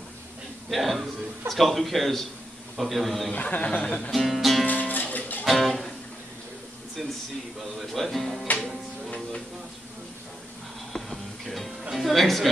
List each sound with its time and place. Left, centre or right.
0.7 s speech: centre
3.3 s speech: left
4.1 s music: centre
4.6 s music: left
5.4 s music: centre
7.9 s speech: centre
10.9 s music: centre
11.9 s speech: centre